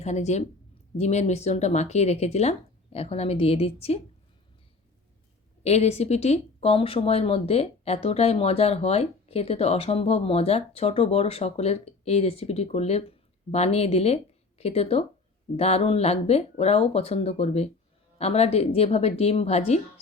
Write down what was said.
এখানে যে ডিমের মিশ্রণটা মাখিয়ে রেখেছিলাম এখন আমি দিয়ে দিচ্ছি। এই রেসিপিটি কম সময়ের মধ্যে এতটাই মজার হয়, খেতে তো অসম্ভব মজার। ছোট বড় সকলের এই রেসিপিটি করলে, বানিয়ে দিলে খেতে তো দারুণ লাগবে, ওরাও পছন্দ করবে। আমরা যেভাবে ডিম ভাজি।